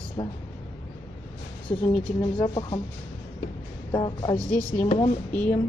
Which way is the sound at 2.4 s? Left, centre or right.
Centre.